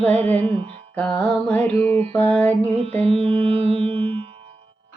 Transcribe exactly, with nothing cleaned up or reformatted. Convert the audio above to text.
വരൻ കാമരൂപാന്വിതൻ.